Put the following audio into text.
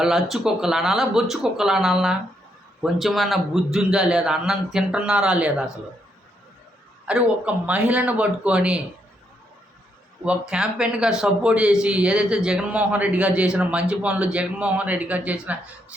వాళ్ళు అచ్చు కుక్కలు అనాలా, బొచ్చు కుక్కలు అనాలా? కొంచెమన్నా బుద్ధి ఉందా లేదా? అన్నం తింటున్నారా లేదా అసలు? అరే, ఒక మహిళను పట్టుకొని ఒక క్యాంపెయిన్గా సపోర్ట్ చేసి ఏదైతే జగన్మోహన్ రెడ్డి గారు చేసిన మంచి పనులు, జగన్మోహన్ రెడ్డి గారు చేసిన.